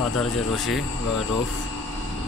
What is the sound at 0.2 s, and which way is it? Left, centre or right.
Speech, centre.